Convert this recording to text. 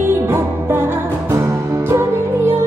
なった。去年よ。